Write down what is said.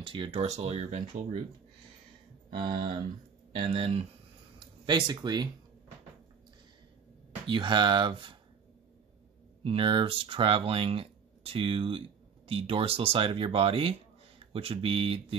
To your dorsal or your ventral root. And then basically you have nerves traveling to the dorsal side of your body, which would be the